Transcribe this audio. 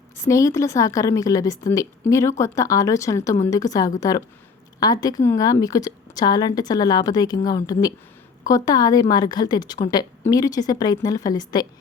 స్నేహితుల సహకారం మీకు లభిస్తుంది. మీరు కొత్త ఆలోచనలతో ముందుకు సాగుతారు. ఆర్థికంగా మీకు చాలా అంటే చాలా లాభదాయకంగా ఉంటుంది. కొత్త ఆదాయ మార్గాలు తెరుచుకుంటాయి. మీరు చేసే ప్రయత్నాలు ఫలిస్తాయి.